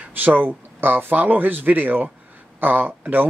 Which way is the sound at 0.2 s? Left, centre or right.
Right.